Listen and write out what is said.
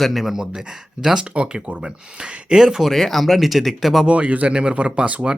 নেমের মধ্যে just okay করবেন। এরপরে আমরা নিচে দেখতে পাবো ইউজার নেমের পরে পাসওয়ার্ড।